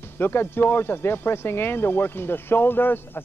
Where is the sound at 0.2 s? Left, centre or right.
Left.